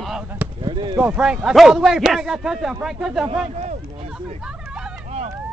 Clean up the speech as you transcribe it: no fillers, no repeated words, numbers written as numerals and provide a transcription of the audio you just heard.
There it is. Go, Frank. That's all the way, Frank. That's touchdown, Frank. Touchdown, Frank.